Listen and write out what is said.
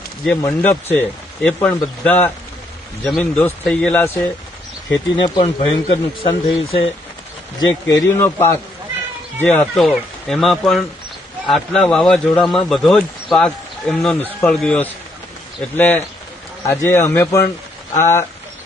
જે મંડપ છે એ પણ બધા જમીન દોસ્ત થઈ ગયેલા છે. ખેતીને પણ ભયંકર નુકસાન થયું છે. જે કેરીનો પાક જે હતો એમાં પણ આટલા વાવાઝોડામાં બધો જ પાક એમનો નિષ્ફળ ગયો છે. એટલે આજે અમે પણ આ